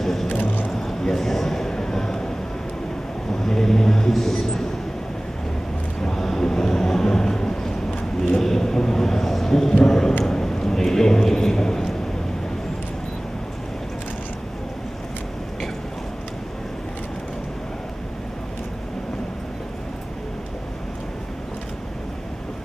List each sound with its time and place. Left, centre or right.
0.0 s vehicle: centre
0.3 s vehicle: left
0.8 s a sound: centre
3.4 s vehicle: centre
6.0 s vehicle: centre
9.8 s a sound: centre